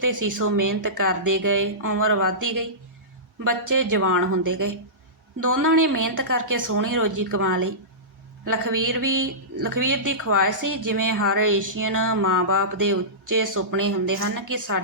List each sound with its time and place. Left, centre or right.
0.0 s speech: right